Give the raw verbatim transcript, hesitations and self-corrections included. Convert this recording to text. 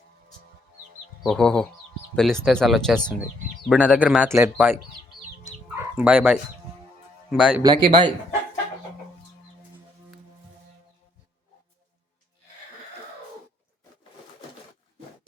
ఓహోహో, పిలిస్తే చాలా వచ్చేస్తుంది. ఇప్పుడు నా దగ్గర మ్యాథ్ లేదు. Bye bye bye bye Blackie bye.